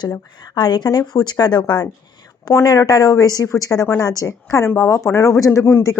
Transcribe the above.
আর এখানে ফুচকা দোকান, 15টারও বেশি ফুচকা দোকান আছে, কারণ বাবা 15 পর্যন্ত গুনতি।